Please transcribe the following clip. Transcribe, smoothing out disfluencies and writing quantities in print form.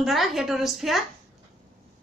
দ্বারা হেটেরোস্ফিয়ার।